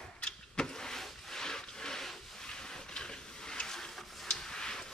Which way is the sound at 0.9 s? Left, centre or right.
Centre.